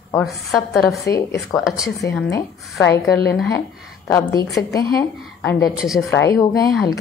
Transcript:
और सब तरफ से इसको अच्छे से हमने फ्राई कर लेना है। तो आप देख सकते हैं अंडे अच्छे से फ्राई हो गए हैं, हल्के।